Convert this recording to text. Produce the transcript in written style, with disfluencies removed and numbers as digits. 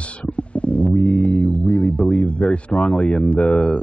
We really believe very strongly in the